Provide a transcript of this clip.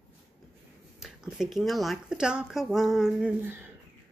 I'm thinking I like the darker one.